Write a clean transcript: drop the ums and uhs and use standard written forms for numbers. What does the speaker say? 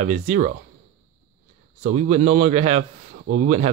is 0. So we would no longer have, well, we wouldn't have